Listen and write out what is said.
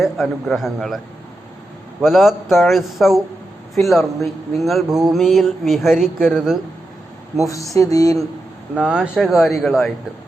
അനുഗ്രഹങ്ങളെ. വലാ തഅ്സൗ ഫിൽ അർളി, നിങ്ങൾ ഭൂമിയിൽ വിഹരിക്കരുത്, മുഫ്സിദീൻ, നാശകാരികളായിട്ട്.